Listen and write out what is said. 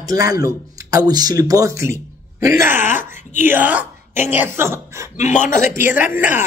Tlaloc, a Huitzilopochtli. No, yo en esos monos de piedra no.